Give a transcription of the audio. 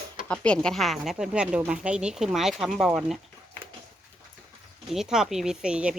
พอเปลี่ยนกระถางแล้วเพื่อนๆดูมาแล้วอันนี้คือไม้ค้ำบอนเนี่ย อันนี้ท่อ PVC ยาย